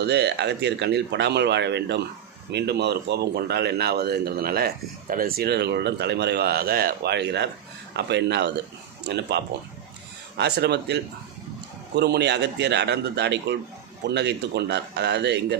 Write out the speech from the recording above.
அகத்தியர் கண்ணில் படாமல் வாழ வேண்டும். மீண்டும் அவர் கோபம் கொண்டால் என்ன ஆவதுங்கிறதுனால தனது சீடர்களுடன் தலைமறைவாக வாழ்கிறார். அப்போ என்ன ஆகுது என்ன பார்ப்போம். ஆசிரமத்தில் குறுமுனி அகத்தியர் அடர்ந்த தாடிக்குள் புன்னகைத்து கொண்டார். அதாவது இங்கே.